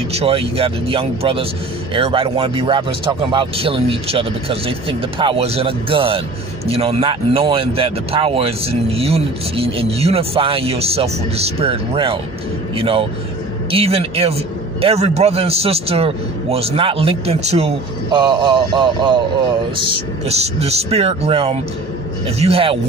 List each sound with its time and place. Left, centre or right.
0.1 s a man's voice: right